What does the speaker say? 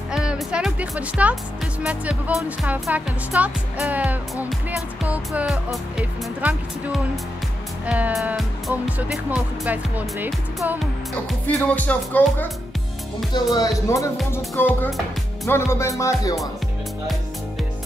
We zijn ook dicht bij de stad, dus met de bewoners gaan we vaak naar de stad om kleren te kopen of even een drankje te doen. Om zo dicht mogelijk bij het gewone leven te komen. Op groep 4 doen we ook zelf koken. Momenteel is Norden voor ons aan het koken. Norden, wat ben je aan het maken, jongen?